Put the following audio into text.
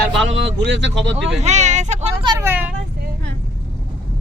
আর ভালোভাবে ঘুরে এসে খবর দিবে। হ্যাঁ, এসে ফোন করবে। হ্যাঁ।